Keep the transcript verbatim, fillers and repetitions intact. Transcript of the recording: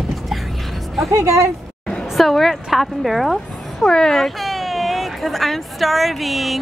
Okay, guys. So we're at Tap and Barrel. We're hey, because I'm starving.